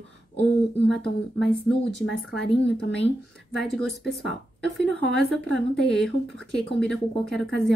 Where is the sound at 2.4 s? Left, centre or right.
Left.